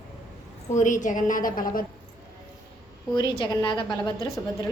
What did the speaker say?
Puri Jagannath Balabhadra సుభద్రలు.